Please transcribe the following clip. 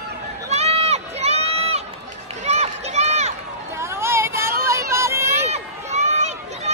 Come on, Jake! Get up, get up! That away, buddy! Jake, get up!